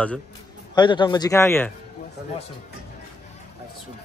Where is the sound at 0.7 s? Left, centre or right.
Centre.